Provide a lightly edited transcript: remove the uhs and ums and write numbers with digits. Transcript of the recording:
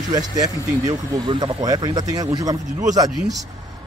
O STF entendeu que o governo estava correto, ainda tem o julgamento de duas ADINs.